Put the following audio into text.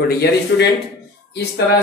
Dear student, इस तरह।